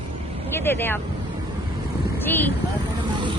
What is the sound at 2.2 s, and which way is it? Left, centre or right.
Speech, centre.